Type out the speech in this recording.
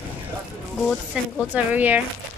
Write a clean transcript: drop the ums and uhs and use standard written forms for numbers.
Goats and goats over here.